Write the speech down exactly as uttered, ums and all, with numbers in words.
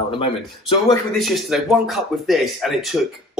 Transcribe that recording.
At the moment. So we're working with this yesterday, one cup with this, and it took